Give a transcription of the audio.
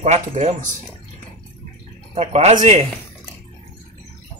4 gramas. Tá quase.